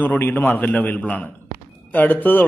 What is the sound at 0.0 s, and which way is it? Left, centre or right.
A man's voice, left.